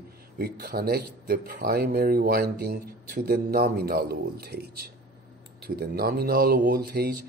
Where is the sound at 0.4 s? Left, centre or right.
Right.